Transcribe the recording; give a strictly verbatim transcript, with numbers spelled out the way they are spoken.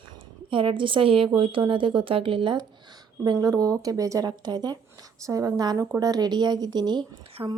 ಎರಡು ದಿವಸ ಹೇಗೆ ಹೋಯ್ತು ಅನ್ನೋದೇ ಗೊತ್ತಾಗಲಿಲ್ಲ. ಬೆಂಗ್ಳೂರಿಗೆ ಹೋಗೋಕ್ಕೆ ಬೇಜಾರಾಗ್ತಾಯಿದೆ. ಸೊ ಇವಾಗ ನಾನು ಕೂಡ ರೆಡಿಯಾಗಿದ್ದೀನಿ. ಅಮ್ಮ.